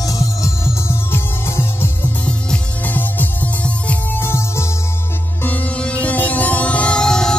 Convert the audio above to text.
(no speech)